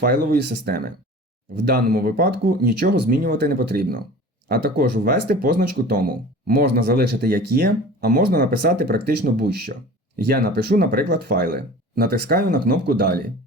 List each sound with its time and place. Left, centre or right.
0.0 s speech: right